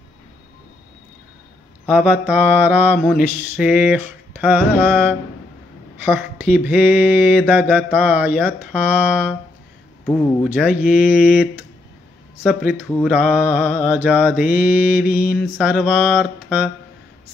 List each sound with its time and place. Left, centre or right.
1.9 s mantra: centre
4.3 s carnatic music: centre
4.8 s mantra: centre
10.7 s mantra: left
12.4 s mantra: centre